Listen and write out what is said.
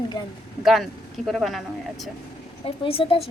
গান। গান কি করে বানানো হয়? আচ্ছা। এই পয়সাটা।